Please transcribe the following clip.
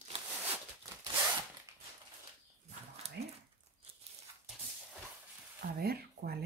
Vamos a ver. A ver cuál